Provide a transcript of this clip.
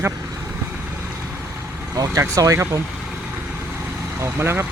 ครับ ออกจากซอยครับผม ออกมาแล้วครับ